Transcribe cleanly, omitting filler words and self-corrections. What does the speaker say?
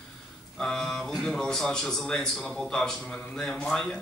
Володимира Олександровича Зеленського на Полтавщину в мене немає.